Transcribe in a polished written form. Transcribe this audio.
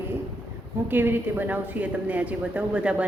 હું કેવી રીતે બનાવું છું એ તમને આજે બતાવું. બધા.